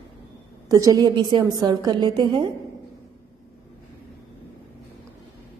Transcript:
तो चलिए अभी इसे हम सर्व कर लेते हैं।